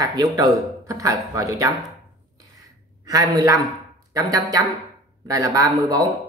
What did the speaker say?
Đặt dấu trừ thích hợp vào chỗ chấm. 25 chấm chấm chấm, đây là 34.